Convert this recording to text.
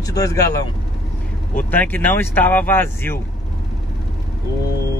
22 galão. O tanque não estava vazio. O